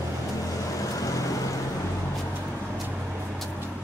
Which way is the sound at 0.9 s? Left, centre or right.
Left.